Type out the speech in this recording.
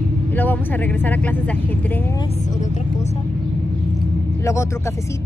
Y luego vamos a regresar a clases de ajedrez o de otra cosa. Y luego otro cafecito.